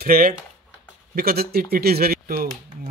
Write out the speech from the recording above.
thread, because it is very to.